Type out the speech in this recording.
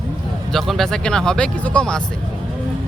যখন বেচা কেনা হবে কিছু কম আছে।